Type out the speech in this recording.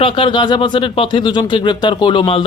টাকার গাঁজা পাচারের পথে দুজনকে গ্রেপ্তার করল মালদা।